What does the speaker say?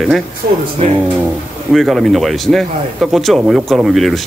ね。そうですね。上から見るのがいいしね。はい。だこっちはもう横からも見れるし。